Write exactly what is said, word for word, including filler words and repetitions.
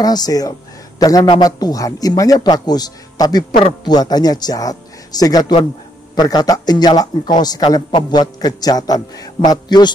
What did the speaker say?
Berhasil dengan nama Tuhan, imannya bagus, tapi perbuatannya jahat. Sehingga Tuhan berkata, enyahlah engkau sekalian pembuat kejahatan. Matius.